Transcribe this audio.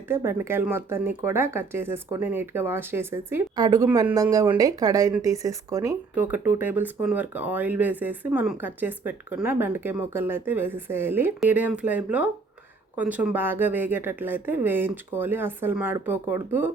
అయితే బెండకాయలు మొత్తాన్ని కూడా కట్ చేసేసుకొని నీట్గా వాష్ చేసేసి అడుగు మందంగా ఉండే కడాయిని తీసేసుకొని ఒక 2 టేబుల్ స్పూన్ వరకు ఆయిల్ వేసేసి మనం కట్ చేసి పెట్టుకున్న బెండకాయ ముక్కలు అయితే వేసేసేయాలి. మీడియం ఫ్లేమ్లో కొంచెం బాగా వేగేటట్లయితే వేయించుకోవాలి, అస్సలు మాడిపోకూడదు.